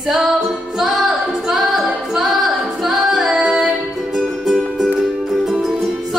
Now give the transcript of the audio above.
So falling, falling, falling, falling.